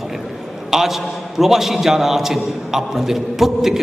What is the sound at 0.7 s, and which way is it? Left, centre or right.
A man's voice, centre.